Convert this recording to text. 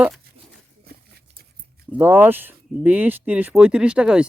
10, 20, 30, 35 টাকা হয়েছে।